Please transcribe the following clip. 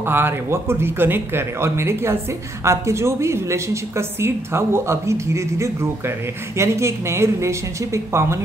आ रहे हैं, वो आपको रिकनेक्ट कर रहे हैं। और मेरे ख्याल से आपके जो भी रिलेशनशिप का सीड था वो अभी धीरे धीरे ग्रो कर रहे हैं, यानी कि एक नए रिलेशनशिप, एक परमानेंट।